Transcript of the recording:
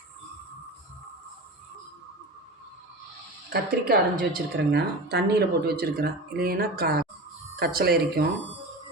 கத்திரிக்காய் அரிஞ்சு வச்சுருக்குறேங்க, தண்ணியில் போட்டு வச்சுருக்கிறேன். இல்லைன்னா கச்சலை எரிக்கும்.